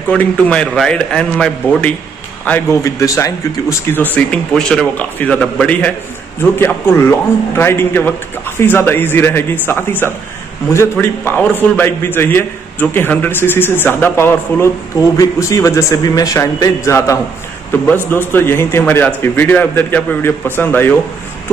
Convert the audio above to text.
According to my ride and my body I go with the Shine, क्योंकि उसकी जो seating posture है वो काफ़ी ज़्यादा बड़ी है, जो कि आपको लॉन्ग राइडिंग के वक्त काफ़ी ज़्यादा ईजी रहेगी। साथ ही साथ मुझे थोड़ी पावरफुल बाइक भी चाहिए जो कि 100 सीसी से ज़्यादा पावरफुल हो, तो भी उसी वजह से भी मैं शाइन पे जाता हूँ। तो बस दोस्तों यही थी हमारी आज की video. I hope that कि आपको वीडियो पसंद आई हो। तो।